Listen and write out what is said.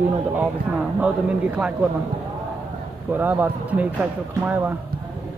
នៅតែល្អវាសនានៅតែមានគេខ្លាចគាត់បាទគាត់ហើយបាទឆ្នេរខ្សាច់ស្រុកខ្មែរបាទ។